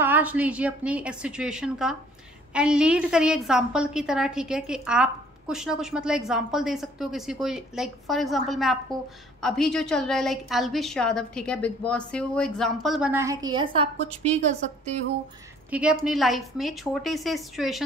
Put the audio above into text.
Charge लीजिए अपनी situation का एंड लीड करिए एग्जाम्पल की तरह, ठीक है, कि आप कुछ ना कुछ मतलब एग्जाम्पल दे सकते हो किसी को। Like for example मैं आपको अभी जो चल रहा है लाइक एलविश यादव, ठीक है, बिग बॉस से, वो एग्जाम्पल बना है कि यस आप कुछ भी कर सकते हो, ठीक है, अपनी लाइफ में छोटे से सिचुएशन।